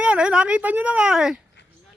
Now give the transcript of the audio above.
Yan, eh, nakita nyo na nga eh.